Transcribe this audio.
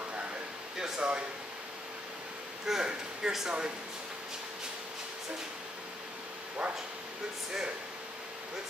On it. Here, Sully. Good. Here, Sully. Sit. Watch. Good sit. Good.